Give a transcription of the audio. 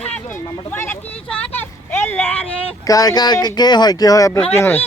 কে হয়, কে হয় আপনার, কে হয়?